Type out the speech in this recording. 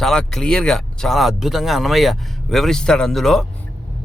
చాలా క్లియర్గా చాలా అద్భుతంగా అన్నమయ్య వివరిస్తాడు అందులో.